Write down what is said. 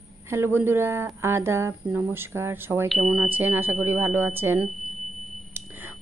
Hello বন্ধুরা, আদাব, নমস্কার। সবাই কেমন আছেন? আশা করি ভালো আছেন।